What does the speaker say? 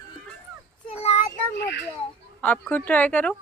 खिला दो मुझे। आप खुद ट्राई करो।